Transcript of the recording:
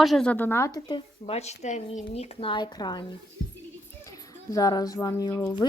Може задонатити, бачите мій нік на екрані. Зараз вам його.